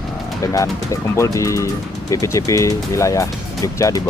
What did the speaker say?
Dengan titik kumpul di BPCB wilayah Jogja di